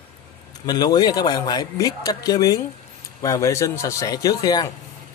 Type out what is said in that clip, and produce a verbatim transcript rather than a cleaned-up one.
Mình lưu ý là các bạn phải biết cách chế biến và vệ sinh sạch sẽ trước khi ăn.